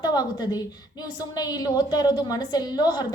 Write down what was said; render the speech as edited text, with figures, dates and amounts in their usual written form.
ಅರ್ಥವಾಗುತ್ತದೆ. ನೀವು ಸುಮ್ಮನೆ ಇಲ್ಲಿ ಓದ್ತಾ ಇರೋದು ಮನಸ್ಸೆಲ್ಲೋ.